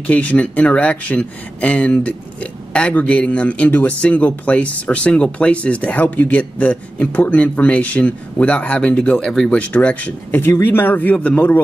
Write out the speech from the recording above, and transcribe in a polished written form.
And interaction and aggregating them into a single place or single places to help you get the important information without having to go every which direction. If you read my review of the Motorola